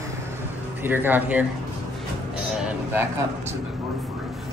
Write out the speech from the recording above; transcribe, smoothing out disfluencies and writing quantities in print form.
Peter got here and back up to the roof.